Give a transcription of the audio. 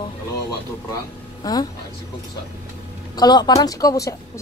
Kalau waktu perang, Hah? Nah, siko pusat. Kalau awak parang siko pusat.